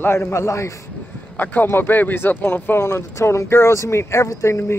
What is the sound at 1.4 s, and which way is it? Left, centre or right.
Speech, left.